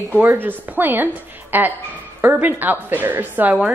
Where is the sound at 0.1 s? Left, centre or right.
Right.